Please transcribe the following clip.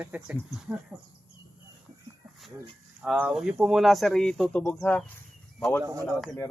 Huwag niyo po muna, sir, itutubog ha. Bawal po muna kasi meron.